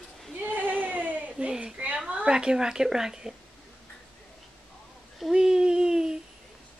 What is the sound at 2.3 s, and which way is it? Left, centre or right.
Speech, centre.